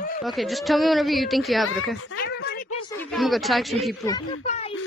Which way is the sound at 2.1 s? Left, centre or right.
Left.